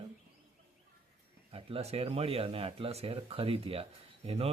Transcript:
આટલા શેર મળ્યા અને આટલા શેર ખરીદ્યા, એનો.